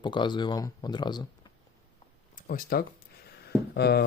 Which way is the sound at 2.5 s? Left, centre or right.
Left.